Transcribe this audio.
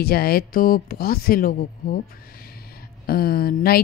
जाए तो बहुत से लोगों को नाइट।